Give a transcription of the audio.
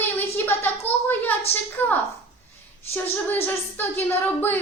Хіба такого я чекав? Що ж ви жорстокі наробили?